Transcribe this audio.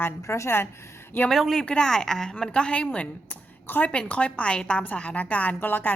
เพราะฉะนั้นยังไม่ต้องรีบก็ได้อะมันก็ให้เหมือนค่อยเป็นค่อยไปตามสถานการณ์ก็แล้วกัน